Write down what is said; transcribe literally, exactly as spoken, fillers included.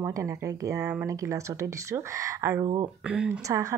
মই তেনেকৈ মানে গিলাচতে দিছোঁ। আৰু চাহ।